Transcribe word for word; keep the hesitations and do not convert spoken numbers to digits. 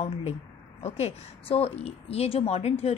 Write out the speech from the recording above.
Okay, so ये जो modern theory.